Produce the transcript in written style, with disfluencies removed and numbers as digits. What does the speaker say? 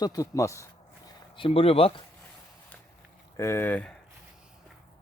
Tutmaz. Şimdi buraya bak.